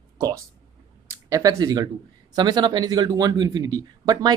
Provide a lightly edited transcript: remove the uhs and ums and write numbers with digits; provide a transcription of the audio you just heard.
Cos fx is equal to summation of n is equal to 1 to infinity. But my